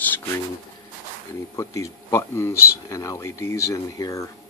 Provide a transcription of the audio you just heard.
Screen, and he put these buttons and LEDs in here.